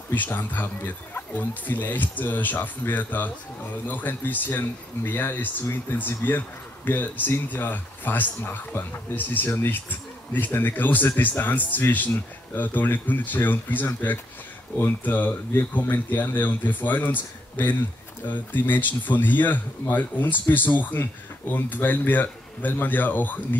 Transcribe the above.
Bestand haben wird. Und vielleicht schaffen wir da noch ein bisschen mehr, es zu intensivieren. Wir sind ja fast Nachbarn. Es ist ja nicht eine große Distanz zwischen Dolne Kundice und Bisamberg. Und wir kommen gerne und wir freuen uns, wenn die Menschen von hier mal uns besuchen und weil man ja auch nie